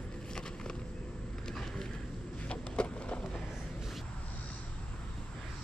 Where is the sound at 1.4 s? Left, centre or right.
Centre.